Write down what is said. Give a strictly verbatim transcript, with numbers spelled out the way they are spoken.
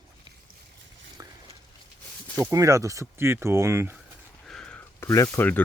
조금이라도 습기 좋은 블랙펄.